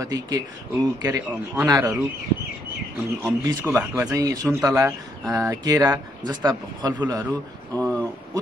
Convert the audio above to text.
के अरे अनारहरू, बिचको भागमा चाहिँ सुन्तला, केरा जस्ता फलफुलहरू।